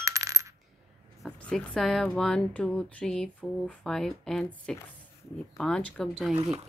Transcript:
अब 6 आया, 1 2 3 4 5 एंड 6, ये 5 कप जाएंगे।